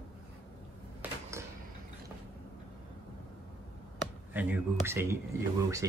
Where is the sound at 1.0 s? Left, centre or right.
Centre.